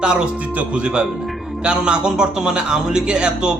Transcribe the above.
তার অস্তিত্ব খুঁজে পাবে না। কারণ এখন বর্তমানে আওয়ামী লীগের এত